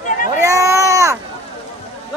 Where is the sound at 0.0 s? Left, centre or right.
Left.